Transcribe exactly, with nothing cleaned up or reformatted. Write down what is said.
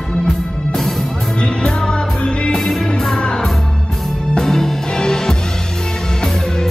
You know I believe in how.